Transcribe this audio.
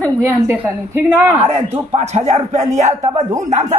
उहे हम देता नहीं, ठीक ना? अरे तू 5000 रुपया लिया तब धूमधाम से।